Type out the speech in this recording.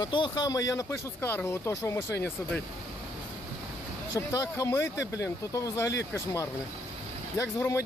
На того хама я напишу скаргу, ото, що в машині сидить. Щоб так хамити, блін, то взагалі кошмар, блін. Як з громадянами.